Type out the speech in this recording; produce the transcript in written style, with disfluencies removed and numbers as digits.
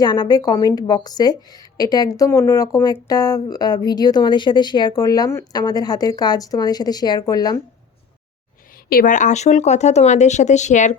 জানাবে কমেন্ট বক্সে। এটা একদম অন্যরকম একটা ভিডিও তোমাদের সাথে শেয়ার করলাম, আমাদের হাতের কাজ তোমাদের সাথে শেয়ার করলাম। এবার আসল কথা তোমাদের সাথে শেয়ার।